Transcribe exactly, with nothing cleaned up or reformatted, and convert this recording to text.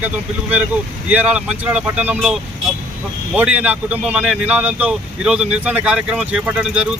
పిలుపు మేరకు ఈఆర్ఆర్ మంచిర్యాల పట్టణంలో మోడీ నా కుటుంబం అనే నినాదంతో ఈరోజు నిరసన కార్యక్రమం చేపట్టడం జరుగుతుంది.